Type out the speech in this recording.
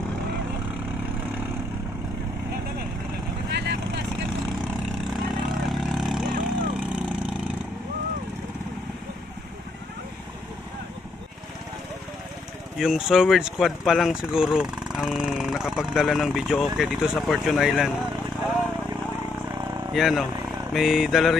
Yung Sewage Squad pa lang siguro ang nakapagdala ng video okay dito sa Fortune Island. Yan o, may dala.